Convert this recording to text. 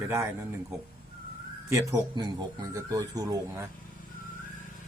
ไปได้นะ16 76 16มันจะตัวชูโรงนะ